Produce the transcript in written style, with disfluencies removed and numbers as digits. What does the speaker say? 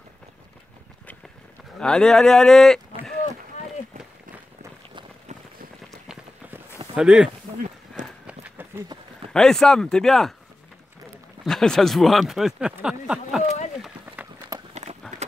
Allez, allez, allez. Bravo, allez. Salut. Allez Sam, t'es bien? Ça se voit un peu. Bravo, allez.